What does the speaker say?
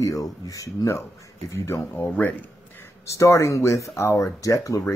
Feel you should know if you don't already. Starting with our declaration.